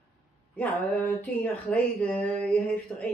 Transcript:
Ja, 10 jaar geleden heeft er